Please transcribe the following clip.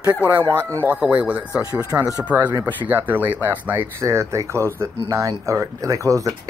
Pick what I want and walk away with it. So she was trying to surprise me, but she got there late last night. She said they closed at 9, or they closed at